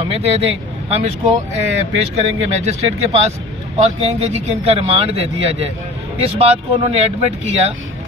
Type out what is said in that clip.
हमें दे दें, हम इसको पेश करेंगे मैजिस्ट्रेट के पास और कहेंगे जी कि इनका रिमांड दे दिया जाए। इस बात को उन्होंने एडमिट किया।